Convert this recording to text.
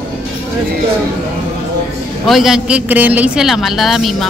Oigan, ¿qué creen? Le hice la maldad a mi mamá.